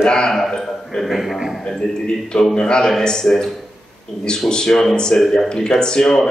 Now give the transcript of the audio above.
Italiana e del diritto unionale messe in discussione in sede di applicazione.